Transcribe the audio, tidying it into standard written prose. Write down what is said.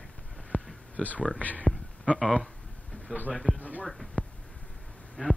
Does this work? Uh-oh. Feels like it isn't working. Yeah.